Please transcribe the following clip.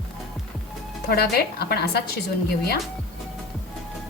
थोडा वेळ आपण असाच शिजवून घेऊया.